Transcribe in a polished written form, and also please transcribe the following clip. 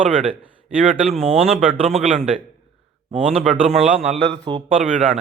വീട്. ഈ വീട്ടിൽ 3 ബെഡ്റൂമുകളുണ്ട്. 3 ബെഡ്റൂമുള്ള നല്ലൊരു സൂപ്പർ വീടാണ്.